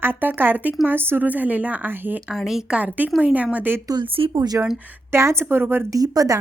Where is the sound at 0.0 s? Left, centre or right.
Right.